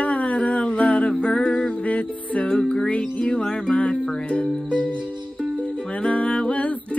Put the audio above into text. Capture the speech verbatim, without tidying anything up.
Got a lot of verve, it's so great you are my friend. When I was